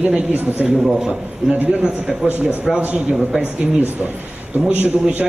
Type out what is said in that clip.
Дійсно це Європа. І Надвірна — це також є справжнє європейське місто, тому що долучає.